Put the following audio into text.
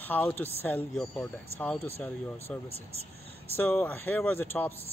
How to sell your products, how to sell your services. So here was the top.